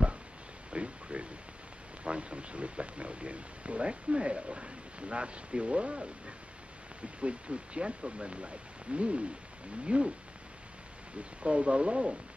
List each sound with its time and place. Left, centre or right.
0.7 s a sound: right
2.0 s speech: right
11.4 s speech: right